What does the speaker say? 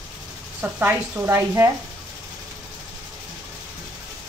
27 चौड़ाई है।